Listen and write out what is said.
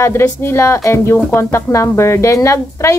Address nila and yung contact number. Then, nag-try